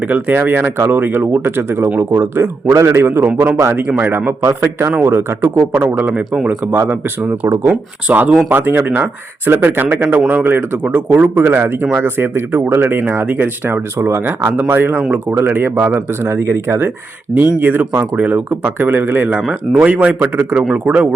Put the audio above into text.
தேவையான கலோரிகள், ஊட்டச்சத்துக்களை உங்களுக்கு கொடுத்து உடல் எடை வந்து ரொம்ப ரொம்ப அதிகமாயிடாமல் பர்ஃபெக்டான ஒரு கட்டுக்கோப்பான உடலமைப்பு உங்களுக்கு பாதாம் பிசின் வந்து கொடுக்கும். ஸோ அதுவும் பார்த்தீங்க அப்படின்னா சில பேர் கண்ட கண்ட உணவுகளை எடுத்துக்கொண்டு கொழுப்புகளை அதிகமாக சேர்த்துக்கிட்டு உடல் எடையை நான் அதிகரிச்சிட்டேன் அப்படின்னு சொல்லுவாங்க. அந்த மாதிரிலாம் உங்களுக்கு உடல் எடையை பாதாம் பிசின் அதிகரிக்காது. நீங்கள் எதிர்பார்க்கக்கூடிய அளவுக்கு பக்க விளைவுகளே இல்லாமல் நோய்வாய்ப்பட்டிருக்கிறவங்களுக்கு கூட.